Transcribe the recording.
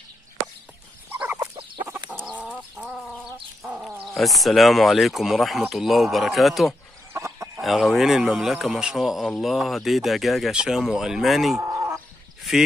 السلام عليكم ورحمة الله وبركاته. يا غاويين المملكة، ما شاء الله دي دجاجة شام وألماني في.